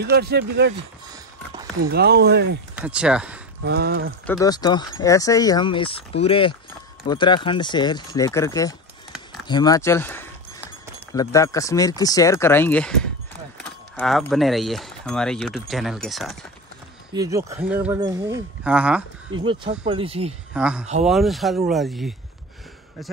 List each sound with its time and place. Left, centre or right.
0.0 s speech: right
1.8 s speech: right
2.7 s speech: centre
3.6 s speech: right
4.3 s speech: centre
13.9 s speech: centre
17.1 s speech: centre
19.3 s speech: centre
20.5 s speech: centre